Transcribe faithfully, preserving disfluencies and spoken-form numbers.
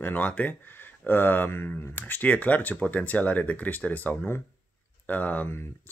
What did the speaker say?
Înoate, știe clar ce potențial are de creștere sau nu.